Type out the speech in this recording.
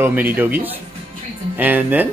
Minidogies. And then